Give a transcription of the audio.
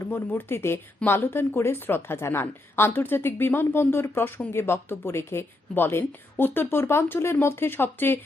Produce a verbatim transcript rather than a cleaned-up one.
বর্মন মূর্তিতে মাল্যদান করে শ্রদ্ধা জানান। আন্তর্জাতিক বিমানবন্দর প্রসঙ্গে বক্তব্য রেখে বলেন, উত্তর পূর্বাঞ্চলের মধ্যে সবচেয়ে।